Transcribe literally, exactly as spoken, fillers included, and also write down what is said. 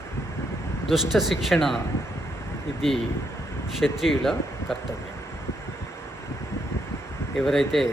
దుష్ట శిక్షణ ఇది క్షత్రియుల కర్తవ్యం. ఎవరైతే.